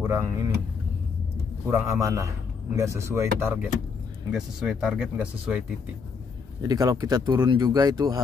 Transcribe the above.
Kurang ini, kurang amanah, nggak sesuai target, nggak sesuai target, nggak sesuai titik. Jadi kalau kita turun juga itu.